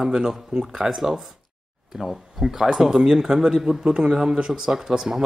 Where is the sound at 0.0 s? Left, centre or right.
Right.